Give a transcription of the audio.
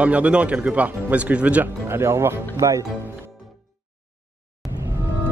Dormir dedans quelque part. Vous voyez ce que je veux dire? Allez, au revoir. Bye.